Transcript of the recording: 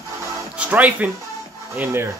Strafing in there.